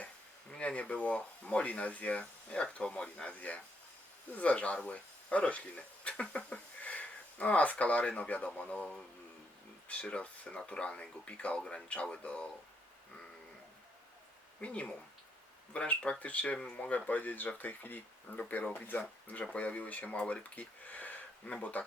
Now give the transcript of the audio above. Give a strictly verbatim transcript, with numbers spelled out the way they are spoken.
Mnie nie było, molinezje, jak to molinezje, zeżarły rośliny. No a skalary, no wiadomo, no przyrost naturalny gupika ograniczały do mm, minimum. Wręcz praktycznie mogę powiedzieć, że w tej chwili dopiero widzę, że pojawiły się małe rybki, no bo tak.